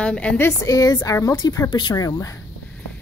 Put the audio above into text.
And this is our multi-purpose room.